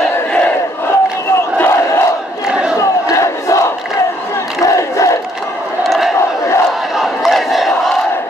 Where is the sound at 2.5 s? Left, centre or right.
Centre.